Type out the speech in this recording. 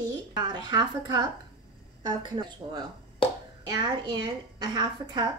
About a half a cup of canola oil. Add in a half a cup.